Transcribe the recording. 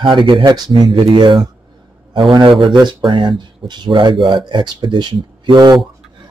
How to get hexamine video, I went over this brand, which is what I got, Expedition Fuel.